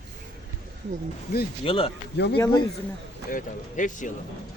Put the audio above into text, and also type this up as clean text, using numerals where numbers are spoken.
Ne? Yalı. Yalı Yalı bu. üzümü. Evet abi. Hepsi yalı.